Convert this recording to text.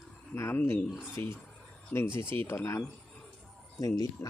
น้ำ1 ซีซีต่อน้ำ1 ลิตรนะ